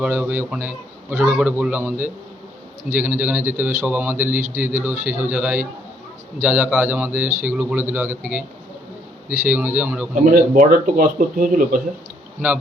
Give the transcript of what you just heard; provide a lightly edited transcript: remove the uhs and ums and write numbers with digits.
হবে ওখানে, ওসব ব্যাপারে বললো আমাদের। যেখানে যেখানে যেতে হবে সব আমাদের লিস্ট দিয়ে দিলো, সেসব জায়গায় যা যা কাজ আমাদের সেগুলো বলে দিলো আগে থেকে, দিয়ে সেই অনুযায়ী আমরা ওখানে। মানে বর্ডার তো ক্রস করতে হয়েছিল পাশে? না।